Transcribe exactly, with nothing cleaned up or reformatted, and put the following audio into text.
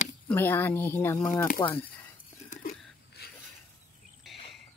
May aanihin ang mga kuan.